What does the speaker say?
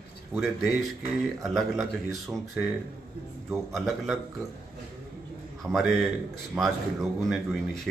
पूरे देश के अलग अलग हिस्सों से जो अलग अलग हमारे समाज के लोगों ने जो इनिशिएटिव।